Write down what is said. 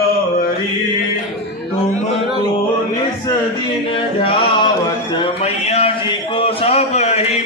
गौरी तुमको निस दिन ध्यावत, मैया जी को सब ही।